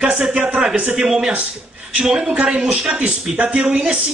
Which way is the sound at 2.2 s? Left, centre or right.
Right.